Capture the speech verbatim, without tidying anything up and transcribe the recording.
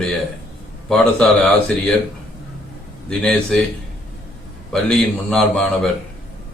பாடசாலை ஆசிரியர் தினேசு, பள்ளியின் முன்னாள் மாணவர்.